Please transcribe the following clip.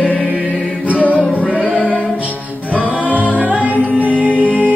Saved a wretch like me.